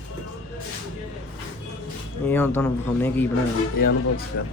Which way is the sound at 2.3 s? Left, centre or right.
Centre.